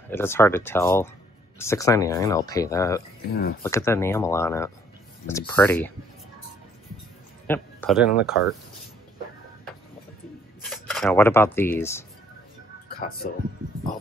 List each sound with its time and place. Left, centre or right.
0.1 s speech: centre
3.3 s speech: left
3.6 s speech: centre
7.4 s speech: centre
10.6 s speech: centre
13.0 s speech: left